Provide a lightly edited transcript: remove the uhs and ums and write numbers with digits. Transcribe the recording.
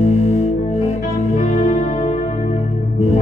(no speech)